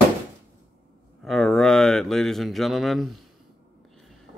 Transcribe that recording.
All right, ladies and gentlemen.